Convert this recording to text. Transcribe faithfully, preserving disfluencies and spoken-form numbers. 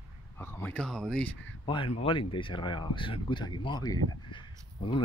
Aga ma ei taha teis-, vahel ma valin teise raja, aga see on kuidagi maagiline. Ma tunnen.